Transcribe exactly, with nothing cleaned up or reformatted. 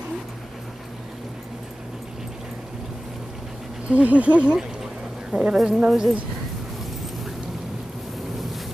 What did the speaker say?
Look at those noses.